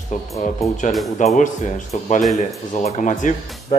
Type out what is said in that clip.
Чтобы получали удовольствие, чтобы болели за «Локомотив».